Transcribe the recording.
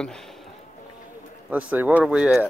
Let's see, what are we at?